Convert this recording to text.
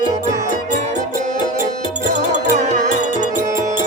ಮಾತಾಡ್ತೆ.